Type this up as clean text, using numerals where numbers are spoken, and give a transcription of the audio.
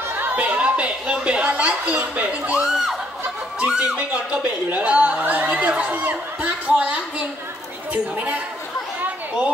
เบะแล้วเบะเริ่มเบะ งอนแล้วจริง เบะ จริง จริง ๆ ไม่งอนก็เบะอยู่แล้วแหละ อีกนิดเดียวจะเอียงพาดคอแล้วจริงถึงไหมนะ โอ้